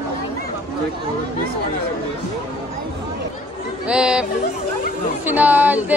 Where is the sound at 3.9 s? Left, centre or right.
Centre.